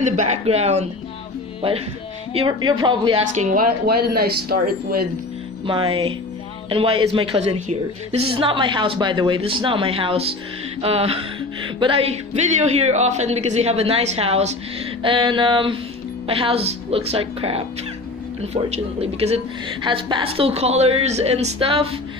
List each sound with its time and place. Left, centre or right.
0.0 s a woman's voice: right
2.3 s a woman's voice: centre; by 5.0 s right
5.7 s a woman's voice: right